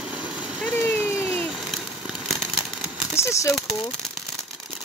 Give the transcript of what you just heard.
Pretty! This is so cool.